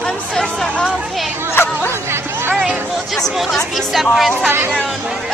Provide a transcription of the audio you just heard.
I'm so sorry. Oh, okay. Well, all right. We'll just be separate, having our own.